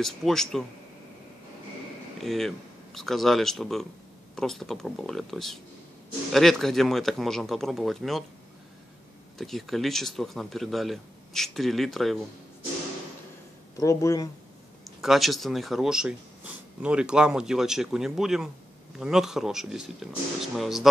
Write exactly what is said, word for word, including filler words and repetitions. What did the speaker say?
Почту и сказали, чтобы просто попробовали. То есть редко где мы так можем попробовать мед. В таких количествах нам передали четыре литра его. Пробуем. Качественный, хороший. Но рекламу делать человеку не будем. Но мед хороший, действительно. То есть мы с